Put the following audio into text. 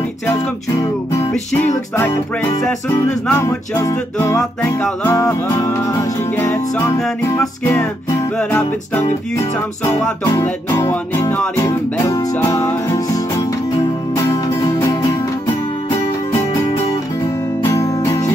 Tales come true. But she looks like a princess and there's not much else to do. I think I love her. She gets underneath my skin, but I've been stung a few times, so I don't let no one in, not even bow ties.